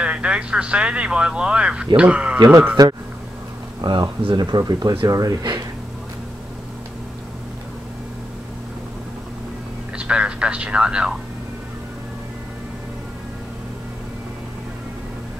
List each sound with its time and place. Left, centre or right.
0.0 s speech: centre
2.8 s speech: right
3.8 s speech: right
9.9 s a sound: centre